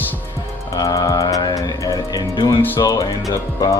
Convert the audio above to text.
And in doing so, I ended up